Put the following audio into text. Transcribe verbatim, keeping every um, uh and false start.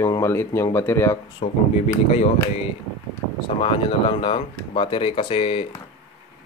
Yung maliit niyang baterya. So kung bibili kayo ay samahan nyo na lang ng battery kasi.